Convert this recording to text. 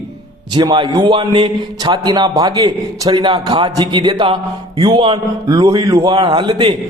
જેમાં યુવાનને છાતીના ભાગે છરીના ઘા ઝીકી દેતા યુવાન લોહી લુહાણ હાલતે.